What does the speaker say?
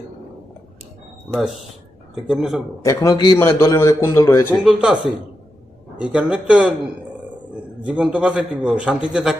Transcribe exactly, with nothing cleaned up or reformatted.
বাস, তো কেমনে চলবো? এখনো কি মানে দলের মধ্যে কোন দল রয়েছে? কুন্দল তো আছেই, এই কারণে তো জীবন তো বাঁচাইতে হইবো, শান্তিতে থাকতে।